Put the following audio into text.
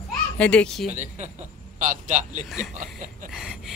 ये देखिए।